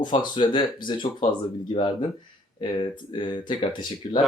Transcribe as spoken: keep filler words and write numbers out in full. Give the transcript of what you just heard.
Ufak sürede bize çok fazla bilgi verdin. E, e, tekrar teşekkürler.